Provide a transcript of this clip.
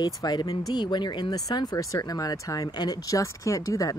Vitamin D when you're in the sun for a certain amount of time, and it just can't do that.